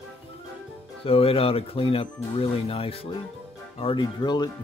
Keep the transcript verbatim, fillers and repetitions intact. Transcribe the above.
So it ought to clean up really nicely. I already drilled it.